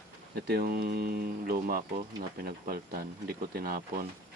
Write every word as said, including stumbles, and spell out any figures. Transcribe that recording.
Ito yung luma ko na pinagpalitan, hindi ko tinapon.